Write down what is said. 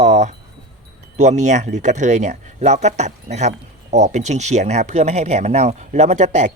ตัวเมียหรือกระเทยเนี่ยเราก็ตัดนะครับออกเป็นเฉียงๆนะครับ เพื่อไม่ให้แผลมันเน่า แล้วมันจะแตก